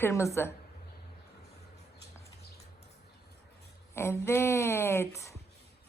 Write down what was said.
Kırmızı. Evet.